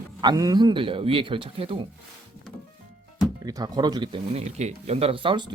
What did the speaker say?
안 흔들려요. 위에 결착해도 여기 다 걸어주기 때문에 이렇게 연달아서 쌓을 수도.